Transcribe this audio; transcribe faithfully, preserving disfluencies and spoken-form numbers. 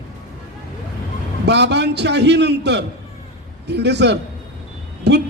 बाबांच्याही नंतर, धेंडे सर, बुद्ध.